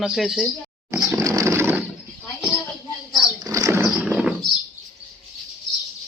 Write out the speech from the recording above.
નાખે છે.